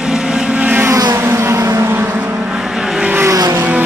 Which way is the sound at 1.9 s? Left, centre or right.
Right.